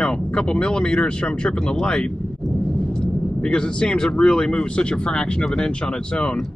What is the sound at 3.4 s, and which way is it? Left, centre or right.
Speech, left.